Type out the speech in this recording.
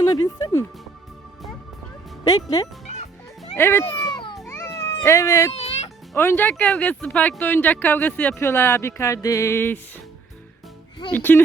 Binsin mi? Bekle. Evet. Evet. Oyuncak kavgası, parkta oyuncak kavgası yapıyorlar abi kardeş. İkini.